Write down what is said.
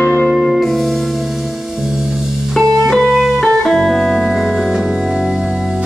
(no speech)